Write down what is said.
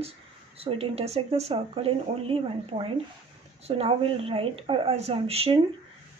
So it intersects the circle in only one point. So now we'll write our assumption.